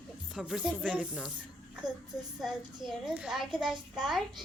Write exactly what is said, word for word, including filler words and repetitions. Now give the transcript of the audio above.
Sabırsız Elif Naz. Kutusu açıyoruz. Arkadaşlar.